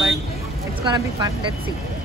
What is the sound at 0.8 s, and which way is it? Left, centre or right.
Speech, centre.